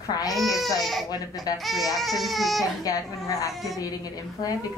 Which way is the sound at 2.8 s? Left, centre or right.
Left.